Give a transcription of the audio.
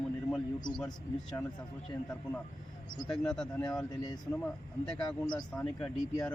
Nirmal YouTubers news channels association తరఫున కృతజ్ఞత ధన్యవాదాలు తెలియజేస్తున్నాము. అంతేకాకుండా స్థానిక డిపిఆర్.